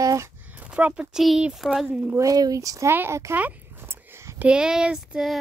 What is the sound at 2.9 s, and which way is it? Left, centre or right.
Speech, right.